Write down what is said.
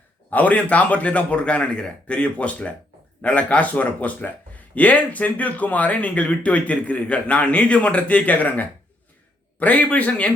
அவரையும் தாம்பரத்திலே தான் போட்டிருக்காங்கன்னு நினைக்கிறேன், பெரிய போஸ்ட்டில், நல்ல காசு வர போஸ்ட்டில். ஏன் செந்தில்குமாரை நீங்கள் விட்டு வைத்திருக்கிறீர்கள்? நான் நீதிமன்றத்தையே கேட்குறேங்க. ப்ரொஹிபிஷன்.